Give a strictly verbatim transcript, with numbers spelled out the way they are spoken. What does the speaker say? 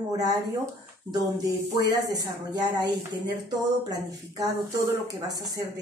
Horario donde puedas desarrollar ahí, tener todo planificado, todo lo que vas a hacer.